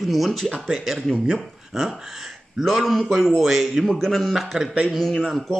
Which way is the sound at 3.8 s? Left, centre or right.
Centre.